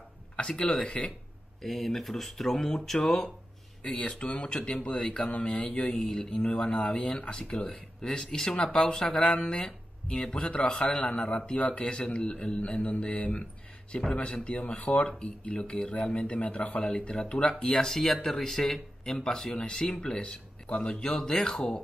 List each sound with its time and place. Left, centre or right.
0.4 s speech: left
1.6 s speech: centre
4.0 s speech: left
4.4 s speech: left
5.3 s speech: left
5.9 s speech: centre
8.3 s speech: centre; by 12.5 s left
12.7 s speech: left
14.7 s speech: left